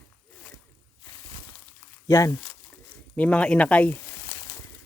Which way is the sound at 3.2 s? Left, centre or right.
Centre.